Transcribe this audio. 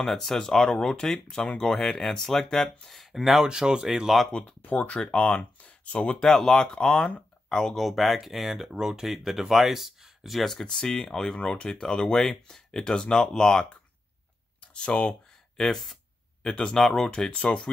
That says auto rotate. So I'm going to go ahead and select that. And now it shows a lock with portrait on. So with that lock on, I will go back and rotate the device. As you guys could see, I'll even rotate the other way. It does not lock. So if it does not rotate. So if we